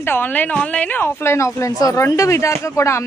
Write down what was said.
Online online, offline offline. So రెండు విధాలుగా కూడా.